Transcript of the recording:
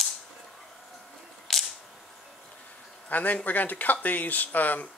And then we're going to cut these